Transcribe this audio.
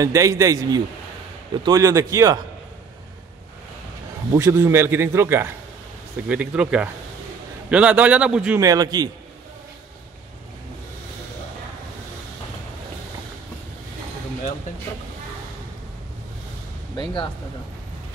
10 de 10 mil. Eu tô olhando aqui, ó. A bucha do jumelo aqui tem que trocar. Isso aqui vai ter que trocar. Leonardo, dá uma olhada na bucha do jumelo aqui. O jumelo tem que trocar. Bem gasta já.